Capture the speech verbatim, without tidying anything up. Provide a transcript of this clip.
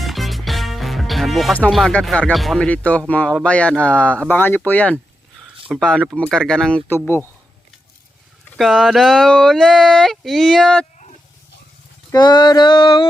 Ah, bukas ng umaga, kakarga po kami dito, mga kababayan. Ah, abangan nyo po yan kung paano po magkarga ng tubo. Kada uli, iyat. Kada.